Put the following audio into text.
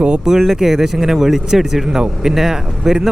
ഷോപ്പുകളിലൊക്കെ ഏകദേശം ഇങ്ങനെ വെളിച്ചടിച്ചിട്ടുണ്ടാവും. പിന്നെ വരുന്ന